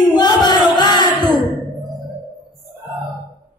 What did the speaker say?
Wabarakatuh.